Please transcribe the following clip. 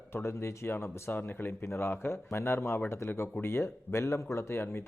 தொடர்ந்தேச்சியான விசாரணைகளின் பின்னராக மன்னார் மாவட்டத்தில் இருக்கக்கூடிய வெள்ளம் குளத்தை அண்மித்த